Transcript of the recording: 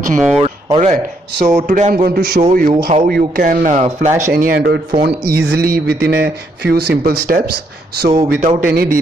Mode. Alright, so today I'm going to show you how you can flash any Android phone easily within a few simple steps. So without any